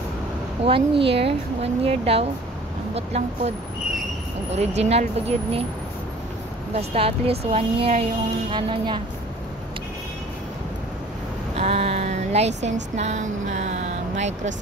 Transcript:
1 year, 1 year daw. Ambot lang pod. Ang original ba gyud ni. Basta at least 1 year yung ano niya. License ng micro.